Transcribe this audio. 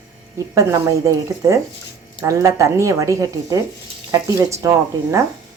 இப்போ நம்ம இதை எடுத்து நல்லா தண்ணியை வடிகட்டிட்டு கட்டி வச்சிட்டோம் அப்படின்னா.